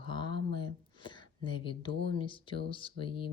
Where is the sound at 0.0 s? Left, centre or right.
Centre.